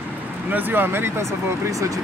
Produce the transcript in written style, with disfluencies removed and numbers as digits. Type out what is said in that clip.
Bună ziua, merită să vă opriți să citiți.